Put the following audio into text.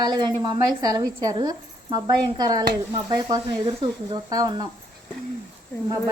రాలేదండి, మా అమ్మాయికి సెలవు ఇచ్చారు. మా అబ్బాయి ఇంకా రాలేదు. మా అబ్బాయి కోసం ఎదురు చూపులు చూస్తూ ఉన్నాం. మా అబ్బాయి.